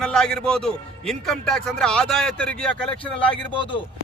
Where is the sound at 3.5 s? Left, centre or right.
Centre.